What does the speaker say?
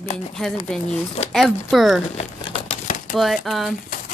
Hasn't been used ever. But.